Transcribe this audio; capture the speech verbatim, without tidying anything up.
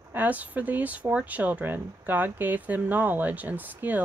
As for these four children, God gave them knowledge and skill.